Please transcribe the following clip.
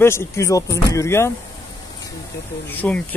5 230 ming yurgan. Шумка.